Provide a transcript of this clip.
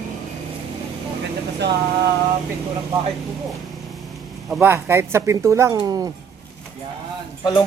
Maganda pa sa pinto ng bahay ko. Aba, kahit sa pinto lang. Yan. Palong.